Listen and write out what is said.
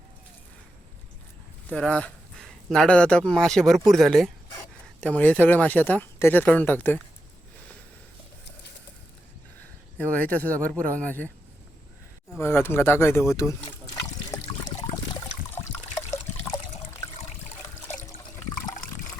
तर नाडात आता मासे भरपूर झाले, त्यामुळे हे सगळे मासे आता त्याच्यात काढून टाकतोय. हे बघा, ह्याच्यात सुद्धा भरपूर आहोत मासे. बघा, तुमका दाखवतो ओतून.